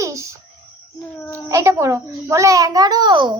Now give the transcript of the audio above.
এটা পড়ো, বলো 11।